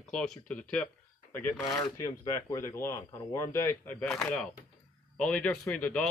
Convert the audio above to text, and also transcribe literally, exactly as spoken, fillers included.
Closer to the tip, I get my R P Ms back where they belong. On a warm day, I back it out. Only difference between the